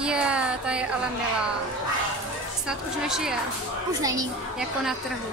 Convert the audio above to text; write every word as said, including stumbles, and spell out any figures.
Je, ta je ale milá. Snad už nežije. Už není. Jako na trhu.